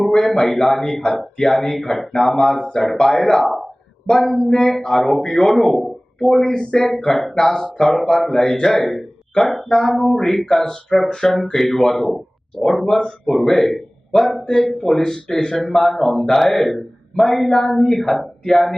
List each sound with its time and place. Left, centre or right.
0.0 s speech: centre
4.0 s a sound: centre
4.4 s speech: centre
12.8 s speech: centre